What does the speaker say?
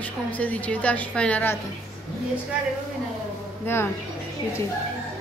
Și cum se zice, uitați ce fain arată. Deci care lumina. Da, uite.